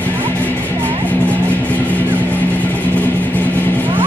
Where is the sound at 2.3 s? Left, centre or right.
Left.